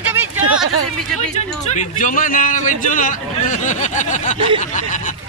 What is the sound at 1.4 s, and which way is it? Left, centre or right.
A man's voice, left.